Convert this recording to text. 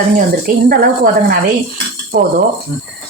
வதங்கி வந்திருக்கு. இந்த அளவுக்கு வதங்கினாவே போதும்.